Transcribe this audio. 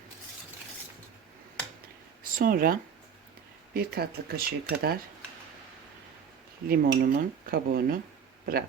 Sonra bir tatlı kaşığı kadar limonumun kabuğunu bırak.